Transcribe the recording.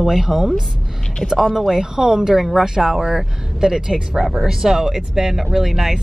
The way homes. It's on the way home during rush hour that it takes forever. So it's been really nice.